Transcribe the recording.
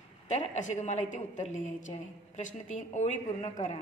तर असे तुम्हाला इथे उत्तर लिहायचे आहे. प्रश्न 3, ओळी पूर्ण करा.